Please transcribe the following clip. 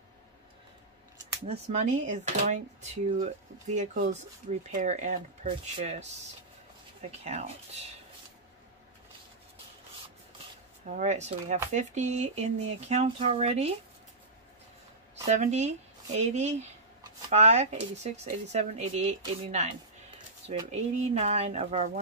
This money is going to vehicles repair and purchase account. All right, so we have 50 in the account already. 70, 80, 5, 86, 87, 88, 89. So we have 89 of our